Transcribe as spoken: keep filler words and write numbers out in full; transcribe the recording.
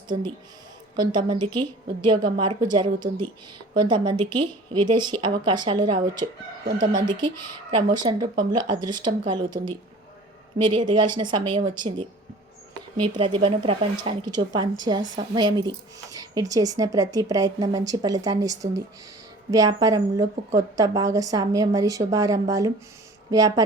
వస్తుంది. కొంతమందికి ఉద్యోగ మార్పు జరుగుతుంది. కొంతమందికి విదేశీ అవకాశాలు రావచ్చు. కొంతమందికి ప్రమోషన్ రూపంలో అదృష్టం కలుగుతుంది. మీరు ఎదగాల్సిన సమయం వచ్చింది. మీ ప్రతిభను ప్రపంచానికి చూపించే సమయం ఇది. మీరు చేసిన ప్రతి ప్రయత్నం మంచి ఫలితాన్ని ఇస్తుంది. వ్యాపారంలో కొత్త భాగస్వామ్యం మరియు శుభారంభాలు వ్యాపార.